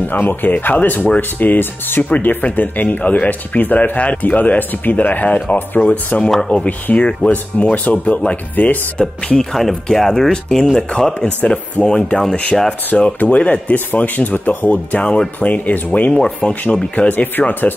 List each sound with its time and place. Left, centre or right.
0.0 s speech: left
2.0 s speech: left
3.9 s speech: left
6.5 s speech: left
9.4 s speech: centre
11.1 s speech: left
12.2 s speech: centre
12.9 s speech: left
14.0 s speech: left
15.0 s speech: left
15.4 s speech: left
17.1 s speech: left